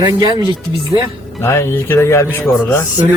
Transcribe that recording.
Eren gelmeyecekti bizde. Aynen, iyi ki de gelmiş bu arada.